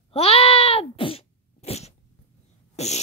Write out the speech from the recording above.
Ah!